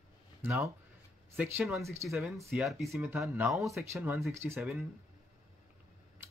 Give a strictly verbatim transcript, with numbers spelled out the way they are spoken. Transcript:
Now section one sixty seven C R P C में था, now section one sixty seven.